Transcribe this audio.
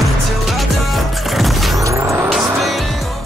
Till I die.